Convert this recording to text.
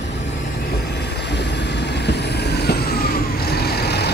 (no speech)